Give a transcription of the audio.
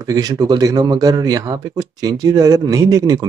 Notification toggle देखने को, मगर यहाँ पे कुछ चेंजेस वगैरह नहीं देखने को।